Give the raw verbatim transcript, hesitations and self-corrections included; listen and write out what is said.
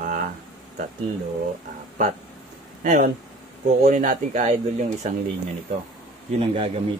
Tatlo, apat. Ngayon, kukunin natin ka-idol yung isang linya nito. Yun ang gagamitin.